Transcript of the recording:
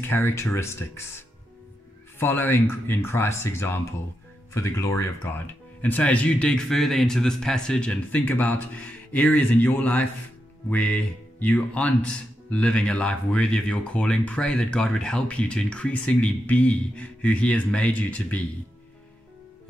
Characteristics, following in Christ's example for the glory of God. And so as you dig further into this passage and think about areas in your life where you aren't living a life worthy of your calling, pray that God would help you to increasingly be who He has made you to be.